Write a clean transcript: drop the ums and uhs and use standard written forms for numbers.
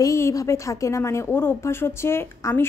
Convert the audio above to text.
এইভাবে থাকে না, মানে ওর অভ্যাস হচ্ছে আমি।